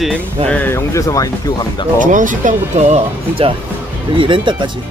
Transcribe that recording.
네, 영주에서 많이 느끼고 갑니다. 중앙식당부터 진짜 여기 렌타까지.